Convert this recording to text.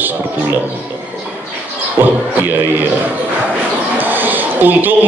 Per bulan. Wah, biaya. Untuk